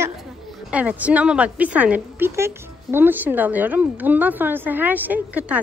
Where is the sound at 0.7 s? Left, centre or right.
Centre.